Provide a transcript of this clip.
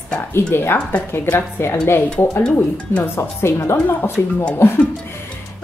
Idea, perché grazie a lei o a lui, non so, sei una donna o sei un uomo.